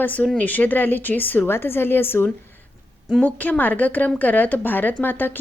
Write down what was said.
पासून निषेध रॅलीची सुरुवात झाली असून मुख्य मार्गक्रम करत भारत माता की.